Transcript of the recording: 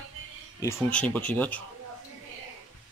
I funkční počítač.